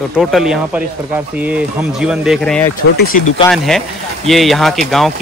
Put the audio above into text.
तो टोटल यहाँ पर इस प्रकार से ये हम जीवन देख रहे हैं। एक छोटी सी दुकान है ये यहाँ के गांव की।